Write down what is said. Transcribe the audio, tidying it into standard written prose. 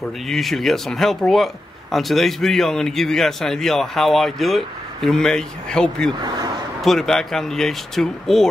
Where you usually get some help or what. On today's video, I'm going to give you guys an idea of how I do it. It may help you put it back on the H2 or